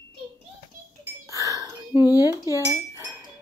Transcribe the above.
Yeah.